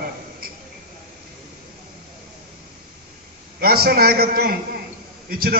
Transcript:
రాష్ట్ర నాయకత్వం ఇచ్చిన.